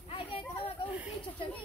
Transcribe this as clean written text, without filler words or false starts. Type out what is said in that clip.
Ay, viene tu mamá con un pincho,.